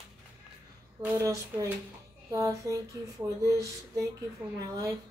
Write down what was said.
Let us pray. God, thank you for this. Thank you for my life.